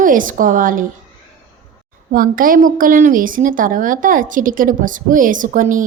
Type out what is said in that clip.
వేసుకోవాలి. వంకాయ ముక్కలను వేసిన తర్వాత చిటికెడు పసుపు వేసుకొని.